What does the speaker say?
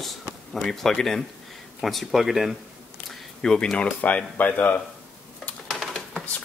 Let me plug it in. Once you plug it in, you will be notified by the